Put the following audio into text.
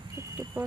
একটু পর।